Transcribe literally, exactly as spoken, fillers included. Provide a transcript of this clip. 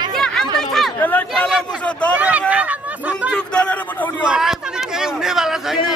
यसलाई काला मुसो दलेर नुनचुक दलेर पठाउने हो। केही हुनेवाला छैन।